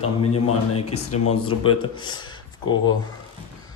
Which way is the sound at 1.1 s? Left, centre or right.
Left.